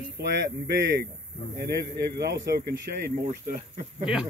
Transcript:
Flat and big, and it also can shade more stuff. Yeah.